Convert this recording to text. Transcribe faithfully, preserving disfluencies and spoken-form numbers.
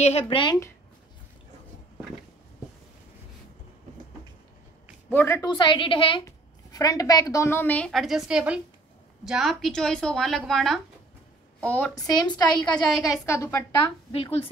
ये है brand, border two sided है, फ्रंट बैक दोनों में एडजस्टेबल, जहां आपकी चॉइस हो वहां लगवाना। और सेम स्टाइल का जाएगा इसका दुपट्टा, बिल्कुल।